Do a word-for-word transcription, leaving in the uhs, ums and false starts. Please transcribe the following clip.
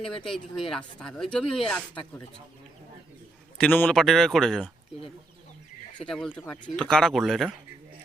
নেবে তো এইদিক হয়ে রাস্তা হবে, ওই জমি হয়ে রাস্তা করেছে। তৃণমূল পার্টিরা করেছে? কে জানে, সেটা বলতে পারছি না। তো কারা করলো এটা?